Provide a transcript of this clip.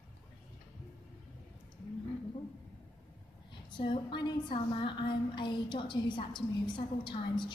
So my name's Salma. I'm a doctor who's had to move several times.